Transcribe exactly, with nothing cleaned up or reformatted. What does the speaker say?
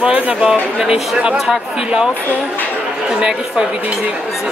Aber wenn ich am Tag viel laufe, dann merke ich voll, wie die